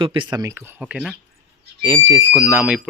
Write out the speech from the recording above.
చూపిస్తాను మీకు, ఓకేనా? ఏం చేసుకుందాము ఇప్పుడు.